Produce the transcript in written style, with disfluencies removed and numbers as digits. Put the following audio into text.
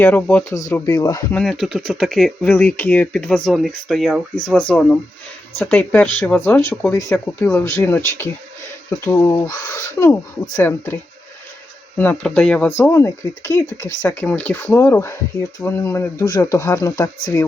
Я роботу зробила. У мене тут оце такий великий підвазонник стояв із вазоном. Це той перший вазон, що колись я купила в жіночки тут у центрі. Вона продає вазони, квітки, таке всяке мультифлору. І от вони в мене дуже ото гарно так цвів.